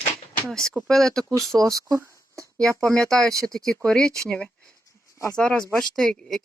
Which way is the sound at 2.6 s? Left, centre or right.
Centre.